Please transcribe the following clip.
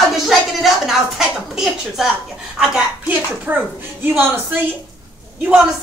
You shaking it up, and I was taking pictures of you. I got picture proof. You want to see it? You want to